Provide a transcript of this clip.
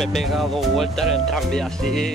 He pegado vueltas en el tranvía así.